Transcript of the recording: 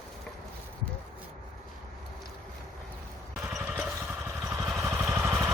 (no speech)